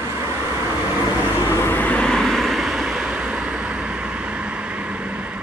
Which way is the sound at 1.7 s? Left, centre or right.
Left.